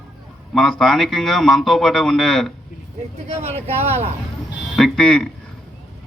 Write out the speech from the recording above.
మన స్థానికంగా మనతో పాటే ఉండే వ్యక్తి.